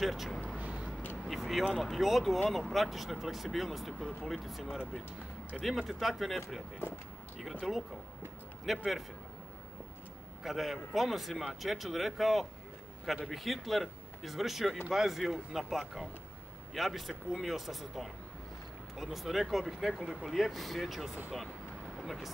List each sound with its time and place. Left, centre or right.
0.0 s speech: centre
0.6 s a sound: right
1.2 s speech: centre
7.6 s speech: centre
10.4 s speech: centre